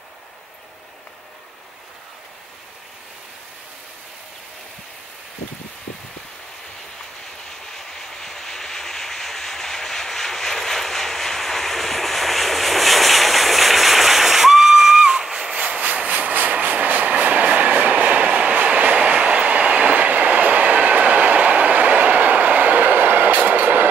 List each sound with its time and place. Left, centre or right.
7.7 s vehicle: centre
15.5 s vehicle: right